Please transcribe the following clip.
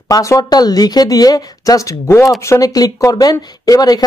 পাসওয়ার্ডটা লিখে দিয়ে জাস্ট গো অপশনে ক্লিক করবেন। এবার এখান